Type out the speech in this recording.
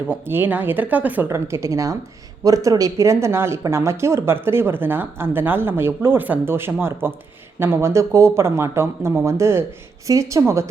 ஏன்னா எதற்காக சொல்கிறேன்னு கேட்டிங்கன்னா, ஒருத்தருடைய பிறந்த நாள், இப்போ நமக்கே ஒரு பர்த்டே வருதுன்னா அந்த நாள் நம்ம எவ்வளோ ஒரு சந்தோஷமாக இருப்போம். நம்ம வந்து கோவப்பட மாட்டோம். நம்ம வந்து சிரித்த முகத்தோடு.